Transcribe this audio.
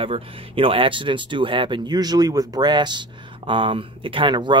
You know, accidents do happen. Usually with brass, it kind of rubs.